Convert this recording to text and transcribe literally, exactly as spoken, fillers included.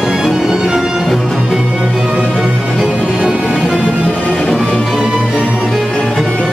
(no speech)